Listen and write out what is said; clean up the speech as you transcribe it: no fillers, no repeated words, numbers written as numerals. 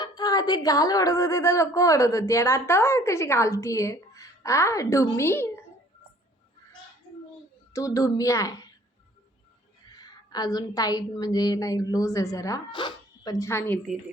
हा, ते घाल म्हणत होते तर नको म्हणत होती आणि आता बघ कशी घालतीये. आ डुम्मी, तू डुम्मी आहे. अजून टाईट म्हणजे नाही, लूज आहे जरा, पण छान येते ती.